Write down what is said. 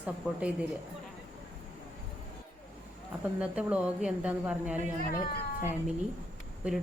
Support ചെയ്ത് തരിക. അപ്പം ഇന്നത്തെ വ്ളോഗ് എന്താന്ന് പറഞ്ഞാൽ ഞങ്ങൾ ഫാമിലി ഒരു